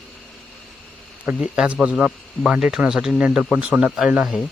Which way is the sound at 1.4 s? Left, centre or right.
Centre.